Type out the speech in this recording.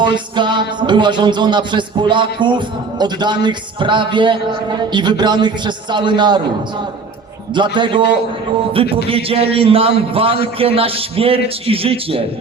Polska była rządzona przez Polaków oddanych sprawie i wybranych przez cały naród. Dlatego wypowiedzieli nam walkę na śmierć i życie.